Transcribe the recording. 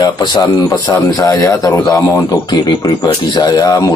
Ya, pesan-pesan saya terutama untuk diri pribadi saya,